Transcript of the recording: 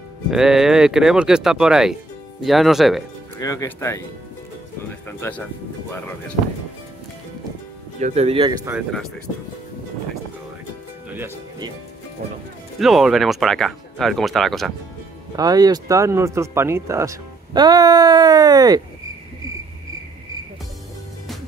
Creemos que está por ahí. Ya no se ve. Yo creo que está ahí, donde están todas esas guarrones ahí. Yo te diría que está detrás de esto. Esto de aquí. Entonces ya se vería. ¿O no? Luego volveremos por acá, a ver cómo está la cosa. Ahí están nuestros panitas. ¡Ey!